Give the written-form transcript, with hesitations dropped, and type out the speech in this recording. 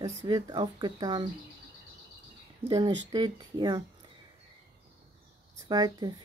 Es wird aufgetan, denn es steht hier 2.